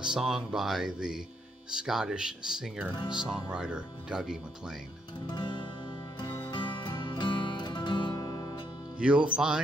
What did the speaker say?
A song by the Scottish singer-songwriter Dougie MacLean. You'll find